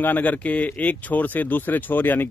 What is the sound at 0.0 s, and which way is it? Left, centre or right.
Speech, left.